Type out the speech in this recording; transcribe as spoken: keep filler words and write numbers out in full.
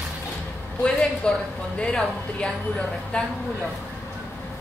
¿Pueden corresponder a un triángulo rectángulo?